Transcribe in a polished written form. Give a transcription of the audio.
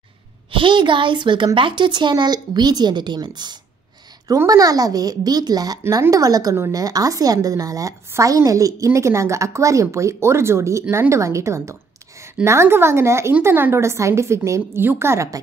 Hey guys, welcome back to channel VG Entertainments. ரொம்ப நாளாகவே வீட்டில் நண்டு வளர்க்கணுன்னு ஆசையாக இருந்ததுனால ஃபைனலி இன்றைக்கி நாங்கள் அக்வாரியம் போய் ஒரு ஜோடி நண்டு வாங்கிட்டு வந்தோம். நாங்கள் வாங்கின இந்த நண்டோட சயின்டிஃபிக் நேம் யூகா ரப்பெக்ஸ்.